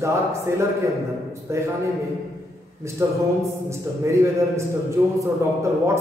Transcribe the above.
Dark seller के अंदर, उस तहखाने में Mister Holmes, Mister Merriweather, Mister Jones और डॉक्टर।